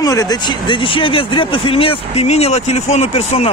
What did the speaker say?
Domnule, de ce aveți dreptul filmez pe mine la telefonul personal?